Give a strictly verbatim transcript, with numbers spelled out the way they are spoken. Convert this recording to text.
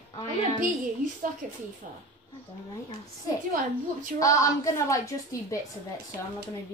I I'm gonna beat you. You suck at FIFA. I don't, mate. I'm sick. Do I whooped your ass? Uh, I'm gonna like just do bits of it, so I'm not gonna do.